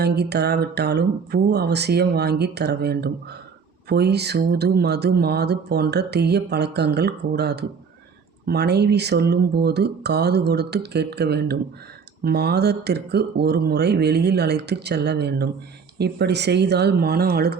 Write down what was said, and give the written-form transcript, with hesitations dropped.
வாங்கி தராவிட்டாலும் பூ அவசியம் வாங்கி தர வேண்டும். பொய், சூது, மது, மாது போன்ற தீய பழக்கங்கள் கூடாது. மனைவி சொல்லும் போது காது கொடுத்து கேட்க வேண்டும். மாதத்திற்கு ஒரு முறை வெளியில் அழைத்துச் செல்ல வேண்டும். இப்படி செய்தால் மன அழுத்தம்.